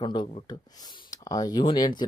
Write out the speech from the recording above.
ಹೋಗ್ಬಿಟ್ಟು ಇವನು ಹೆಂಡ್ತಿ.